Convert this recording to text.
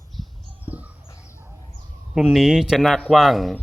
รุ่นนี้จะหน้ากว้าง